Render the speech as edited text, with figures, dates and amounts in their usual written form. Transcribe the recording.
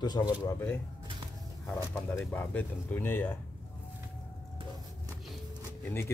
Itu sahabat Babe, harapan dari Babe tentunya ya. Ini.